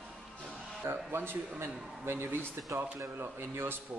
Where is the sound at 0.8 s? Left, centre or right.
Right.